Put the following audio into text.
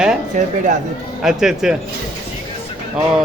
হ্যাঁ? সে বেডে আছে। আচ্ছা, আচ্ছা। ও।